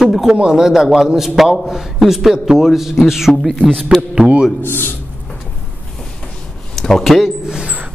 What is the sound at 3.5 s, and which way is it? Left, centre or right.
Speech, centre.